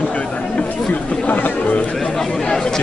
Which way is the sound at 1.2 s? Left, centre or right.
Left.